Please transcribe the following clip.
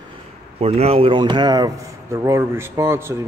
Where now we don't have the rotary response anymore.